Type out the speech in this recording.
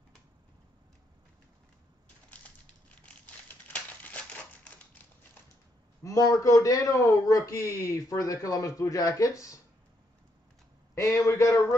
Marko Dano, rookie for the Columbus Blue Jackets. And we've got a